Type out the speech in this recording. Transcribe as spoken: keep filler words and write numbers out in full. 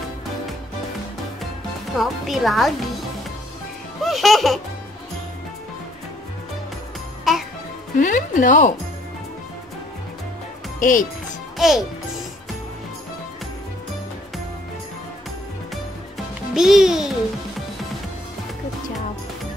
Ngopi lagi. F. Hmm? No. H. H. B. Good job.